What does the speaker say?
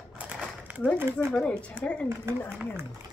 Look, it's so funny. Cheddar and green onion.